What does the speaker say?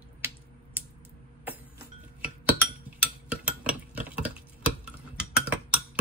(no speech)